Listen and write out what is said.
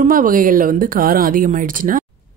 குருமா வகைகளில் வந்து காரம் அதிகமாகிடுச்சுன்னா.